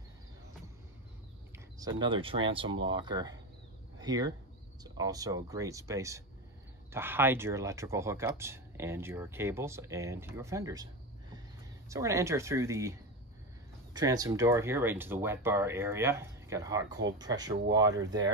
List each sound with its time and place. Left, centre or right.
1.8 s speech: centre
11.9 s speech: centre
13.9 s speech: centre